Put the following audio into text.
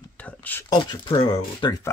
Touch Ultra Pro 35.